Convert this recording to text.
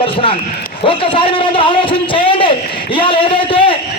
ఒక్కసారి మీరు అందరూ ఆలోచన చేయండి. ఇవాళ ఏదైతే